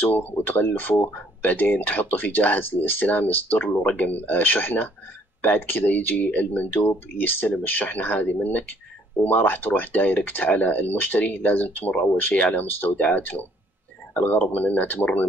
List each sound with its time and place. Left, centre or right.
0.0 s speech: left
14.4 s speech: left